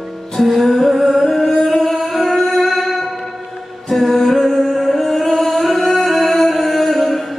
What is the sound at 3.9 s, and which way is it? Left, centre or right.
Music, centre.